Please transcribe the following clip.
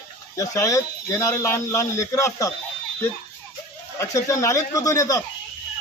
या शाळेत येणारे लहान लहान लेकरं असतात, ते अक्षरशः नालीत कुदून येतात.